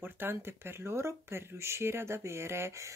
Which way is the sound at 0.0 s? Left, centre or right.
Right.